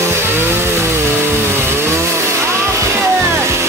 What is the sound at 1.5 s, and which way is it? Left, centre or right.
Vehicle, right.